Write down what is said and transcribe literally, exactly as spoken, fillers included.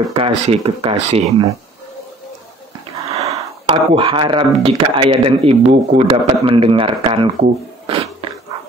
Kekasih-kekasihmu. Aku harap jika ayah dan ibuku dapat mendengarkanku.